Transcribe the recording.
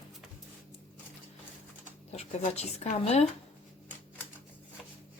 Troszkę zaciskamy.